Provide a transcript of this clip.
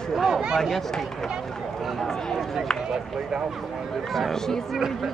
Well, I guess they could. She's the one who didn't.